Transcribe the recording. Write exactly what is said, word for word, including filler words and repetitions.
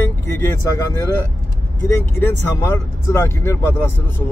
Եկեղեցականները իրենք իրենց համար ծրագիրներ պատրաստելու։